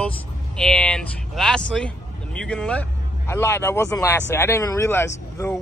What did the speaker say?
And lastly, the Mugen lip. I lied, that wasn't lastly. I didn't even realize the